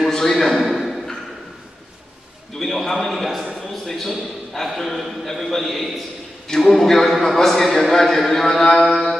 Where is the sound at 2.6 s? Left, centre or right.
Centre.